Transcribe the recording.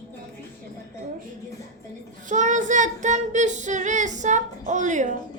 Sonra zaten bir sürü hesap oluyor.